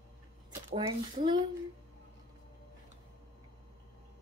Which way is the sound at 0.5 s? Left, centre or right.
Centre.